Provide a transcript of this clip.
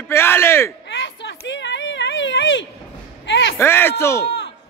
¡Pegale! ¡Eso, así, ahí, ahí, ahí! ¡Eso! ¡Eso!